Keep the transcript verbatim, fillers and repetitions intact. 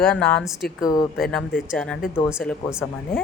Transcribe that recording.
Non stick పెనం తెచ్చానండి దోశల కోసమని.